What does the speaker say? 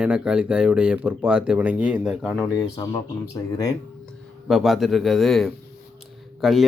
காளி தாயுடைய பொற்பாதத்தை வணங்கி இந்த காணொலியை சமர்ப்பணம் செய்கிறேன். இப்போ பார்த்துட்டு இருக்கிறது.